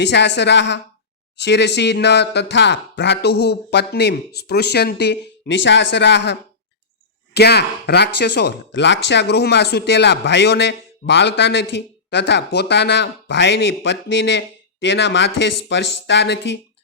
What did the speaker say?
નિશાચરાઃ શિરસી ન તથા ભ્રાતુઃ પત્નીમ સ્પૃશંતિ નિશાચરાઃ. ક્યાં રાક્ષસો લાક્ષાગૃહમાં સૂતેલા ભાઈઓને બાળતા નથી તથા પોતાના ભાઈની પત્નીને તેના માથે સ્પર્શતા નથી.